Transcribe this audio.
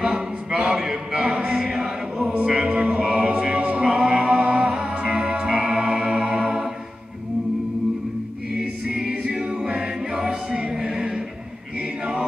Who's naughty and nice? Santa Claus is coming to town. He sees you when you're sleeping. He knows.